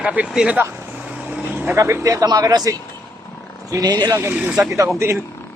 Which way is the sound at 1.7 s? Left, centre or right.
Right.